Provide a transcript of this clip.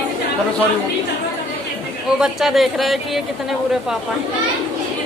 चलो सॉरी। वो बच्चा देख रहा है कि ये कितने बुरे पापा हैं।